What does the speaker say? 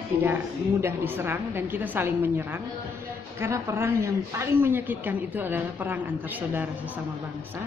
Tidak mudah diserang dan kita saling menyerang, karena perang yang paling menyakitkan itu adalah perang antar saudara sesama bangsa.